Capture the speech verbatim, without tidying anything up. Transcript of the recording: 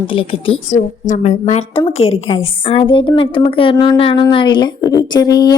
ത്തിലേക്ക് എത്തി. സോ നമ്മൾ മരത്തുമ്മ കയറി ഗൈസ്. ആദ്യമായിട്ട് മരത്തുമ്മ കയറുന്നോണ്ടാണോന്ന് അറിയില്ല, ഒരു ചെറിയ.